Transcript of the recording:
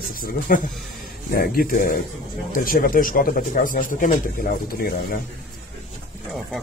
Apsirgau. Ne, Gyti, trečia vieta iš škotų, bet tikriausiai ne su tokia mintim keliauti į turnyrą, ar ne? Jo.